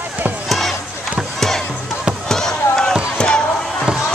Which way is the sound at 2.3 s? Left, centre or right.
Centre.